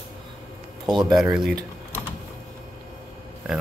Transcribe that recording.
Pull the battery lead and